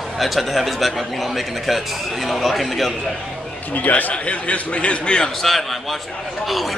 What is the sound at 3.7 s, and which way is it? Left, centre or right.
A man's voice, left.